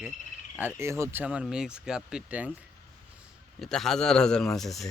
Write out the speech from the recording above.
আর এ হচ্ছে আমার mix গাপ্পির tank, এতে হাজার হাজার মাছ আছে।